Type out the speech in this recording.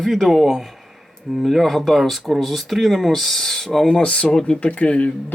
Відео. Я гадаю, скоро зустрінемось. А у нас сьогодні такий.